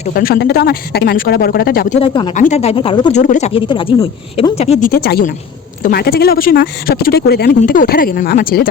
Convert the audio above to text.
কারণ সন্তানটা তো আমার, তাকে মানুষ করা, বড় করা তার যাবতীয় দায়িত্ব আমার। আমি তার দায়ভার কারোর উপর জোর করে চাপিয়ে দিতে রাজি নই এবং চাপিয়ে দিতে চাইও না। তো মার কাছে গেলে অবশ্যই মা সব কিছুটাই করে দেয়। আমি ঘুম থেকে ওঠার আগে আমার মা আমার ছেলে।